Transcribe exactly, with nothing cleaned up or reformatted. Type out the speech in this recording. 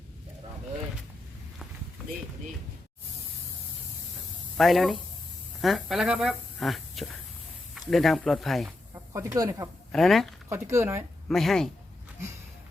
แกะรอบเลย ดีดี ไปแล้วนี่ ฮะ ไปแล้วครับไปครับ ฮะเดินทางปลอดภัย ครับขอติ๊กเกอร์หน่อยครับ อะไรนะ ขอติ๊กเกอร์หน่อย ไม่ให้